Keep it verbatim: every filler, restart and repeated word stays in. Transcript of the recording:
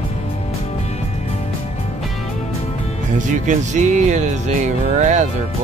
As you can see, it is a rather